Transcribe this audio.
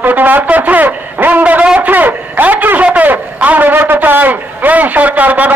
প্রতিবাদ করছি, নিন্দা জানাচ্ছি। একই সাথে আমরা বলতে চাই, এই সরকার গঠন।